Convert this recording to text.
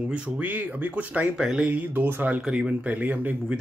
Movie शूवी अभी कुछ time पहले ही, 2 साल करीबन पहले ही हमने एक मूवी।